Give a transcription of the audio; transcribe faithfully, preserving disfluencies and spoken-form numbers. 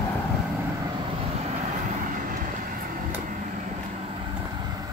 (no speech)